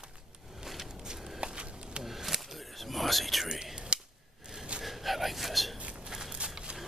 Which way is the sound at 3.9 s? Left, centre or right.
Right.